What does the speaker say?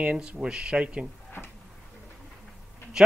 Hands were shaking.